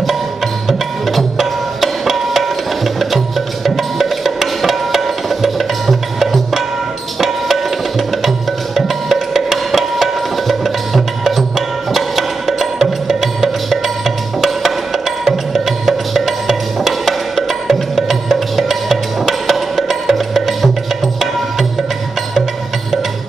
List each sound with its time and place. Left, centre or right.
0.7 s music: centre
8.7 s music: centre